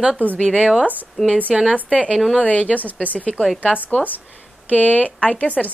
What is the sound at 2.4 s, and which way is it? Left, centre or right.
Speech, left.